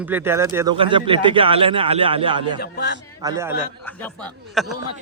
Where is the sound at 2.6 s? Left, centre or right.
Left.